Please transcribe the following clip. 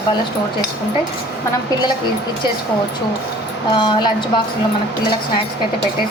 డబ్బాలో స్టోర్ చేసుకుంటే మనం పిల్లలకి ఇచ్చేసుకోవచ్చు. లంచ్ బాక్స్లో మన పిల్లలకు స్నాక్స్కి అయితే పెట్టేసి.